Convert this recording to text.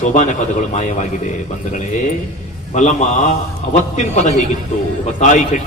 ಸೋಬಾನೆ ಪದಗಳು ಮಾಯವಾಗಿದೆ ಬಂಧುಗಳೇ. ಮಲ್ಲಮ್ಮ ಅವತ್ತಿನ ಪದ ಹೇಗಿತ್ತು? ಒಬ್ಬ ತಾಯಿ ಕೆಟ್ಟ.